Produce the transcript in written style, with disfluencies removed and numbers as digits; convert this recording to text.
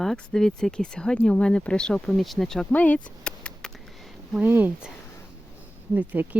Дивіться, який сьогодні у мене прийшов помічничок. Миць. Миць. Дивіться, який.